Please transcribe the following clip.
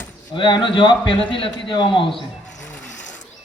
હવે આનો જવાબ પહેલેથી લખી દેવામાં આવશે.